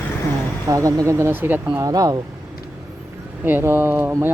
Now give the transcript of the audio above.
Kaganda-ganda ng sikat ng araw. Pero maya.